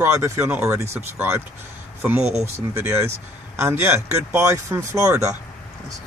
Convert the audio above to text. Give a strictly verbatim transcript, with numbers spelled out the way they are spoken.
Subscribe if you're not already subscribed for more awesome videos. And yeah, goodbye from Florida.